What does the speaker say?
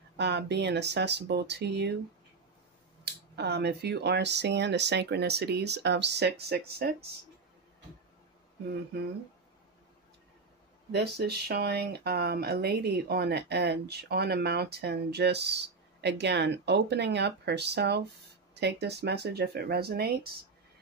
Being accessible to you. If you are seeing the synchronicities of 666, this is showing a lady on the edge, on a mountain, just, again, opening up herself. Take this message if it resonates.